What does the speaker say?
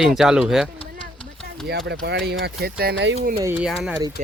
ચાલુ છે. એ આપણે પાણીમાં ખેંચાઈને આવ્યું ને એ આના રીતે.